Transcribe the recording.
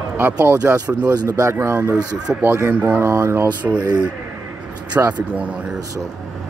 I apologize for the noise in the background. There's a football game going on and also a traffic going on here. So.